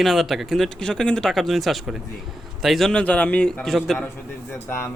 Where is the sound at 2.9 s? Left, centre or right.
Centre.